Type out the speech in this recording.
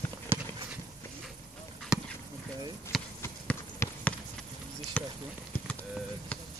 Okej. Widzę światło.